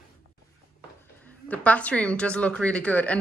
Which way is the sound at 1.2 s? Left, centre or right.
Centre.